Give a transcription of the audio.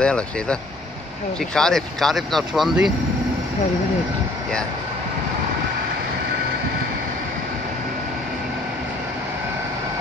There, I see that. See Cardiff, not Swansea? Cardiff, isn't it? Yeah.